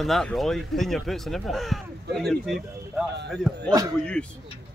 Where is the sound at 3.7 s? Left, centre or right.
Centre.